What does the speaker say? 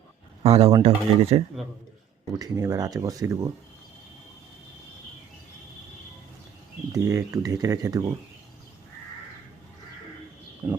আধা ঘন্টা হয়ে গেছে, উঠিয়ে নিয়ে এবার আঁচে বসিয়ে দেবো, দিয়ে একটু ঢেকে রেখে দেবো।